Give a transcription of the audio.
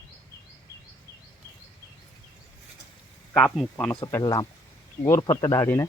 કાપ મૂકવાનો છે પહેલાં આમ ગોળ ફરતે દાઢીને.